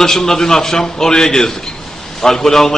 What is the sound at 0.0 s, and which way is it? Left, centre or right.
A man's voice, centre.